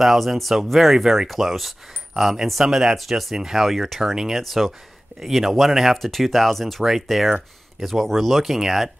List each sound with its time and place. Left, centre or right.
0.0 s speech: centre